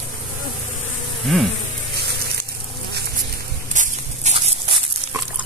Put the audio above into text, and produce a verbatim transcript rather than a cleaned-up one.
Hmm.